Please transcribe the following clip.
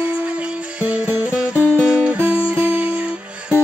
(no speech)